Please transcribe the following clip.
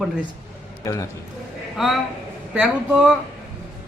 પણ રહેશે. નથી. પહેલું તો.